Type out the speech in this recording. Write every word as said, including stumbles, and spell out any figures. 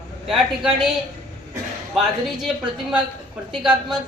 त्या ठिकाणी बाजरीचे प्रतिमा प्रतिकात्मक.